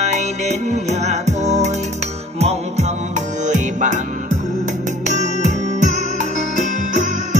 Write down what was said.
Đến nhà tôi mong thăm người bạn cũ.